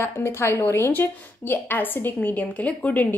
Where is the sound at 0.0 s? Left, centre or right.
Left.